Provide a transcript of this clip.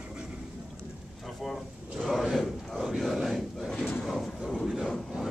Our Father, Which art in heaven, hallowed be thy name. Thy kingdom come, thy will be done, on